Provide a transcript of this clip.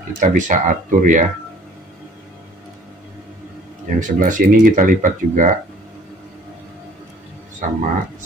Kita bisa atur ya. Yang sebelah sini kita lipat juga sama.